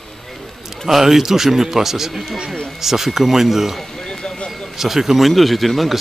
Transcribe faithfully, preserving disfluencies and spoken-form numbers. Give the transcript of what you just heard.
Ah, il touche, mais pas, ça, ça fait que moins deux. Ça fait que moins deux, c'est tellement que